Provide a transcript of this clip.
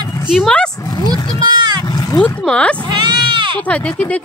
কি মাছ? ভূত মাছ। ভূত মাছ? হ্যাঁ। কোথায় দেখি দেখি।